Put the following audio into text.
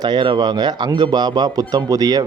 தயாராவாங்க. அங்கு பாபா புத்தம் புதிய